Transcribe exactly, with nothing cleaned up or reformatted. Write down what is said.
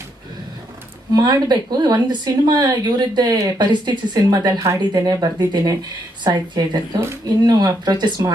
ಮಾಡಬೇಕು. ಒಂದು ಸಿನಿಮಾ ಇವರದ್ದೇ ಪರಿಸ್ಥಿತಿ ಸಿನಿಮಾದಲ್ಲಿ ಹಾಡಿದ್ದೇನೆ, ಬರೆದಿದ್ದೇನೆ ಸಾಹಿತ್ಯ ಇದದ್ದು. ಇನ್ನೂ ಅಪ್ರೋಚಸ್.